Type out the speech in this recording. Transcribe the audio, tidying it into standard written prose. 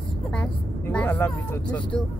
He won't allow me to talk.